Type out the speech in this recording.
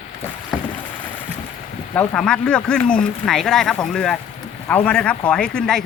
เราสามารถเลือกขึ้นมุมไหนก็ได้ครับของเรือ เอามาเลยครับ ขอให้ขึ้นได้